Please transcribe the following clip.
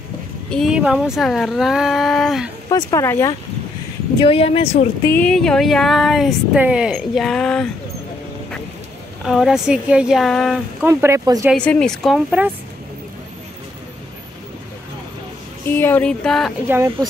Y vamos a agarrar, pues, para allá. Yo ya me surtí, yo ya, ya, ahora sí que ya compré, pues ya hice mis compras. Y ahorita ya me puse.